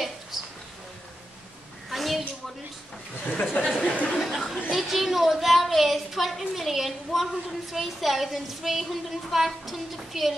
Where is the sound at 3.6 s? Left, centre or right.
Left.